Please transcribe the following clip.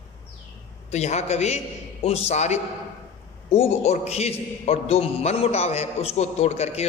तो यहाँ कवि उन सारी ऊब और खीज और दो मनमुटाव है उसको तोड़ करके।